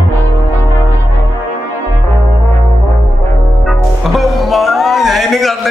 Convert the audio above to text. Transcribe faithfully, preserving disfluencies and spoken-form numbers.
ഞാൻ ഇനി.